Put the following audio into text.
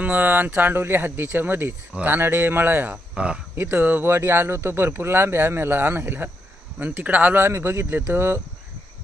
आणि चांडोली हद्दीच्या मध्येच कानडे मळा हा. इथं बॉडी आलो तर भरपूर लांब आहे आम्हाला आणायला. मग तिकडं आलो आम्ही, बघितले तर.